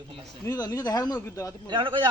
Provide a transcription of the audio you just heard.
নিজে নিজে হ্যাঁ।